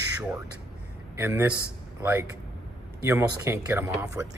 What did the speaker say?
Short. And this, like, you almost can't get them off with